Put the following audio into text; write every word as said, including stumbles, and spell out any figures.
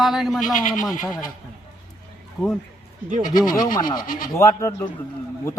आला आणि म्हटला मला माणसाचा करता कोण? देव. देव. देव म्हणणार धुवात. भूत.